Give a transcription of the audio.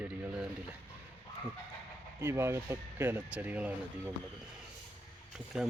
ചെടികൾ കണ്ടില്ലേ? ഈ ഭാഗത്തൊക്കെ ഇലച്ചെടികളാണ് അധികമുള്ളത്. ഒക്കെ.